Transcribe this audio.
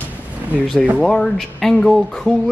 There's a large Engel cooler.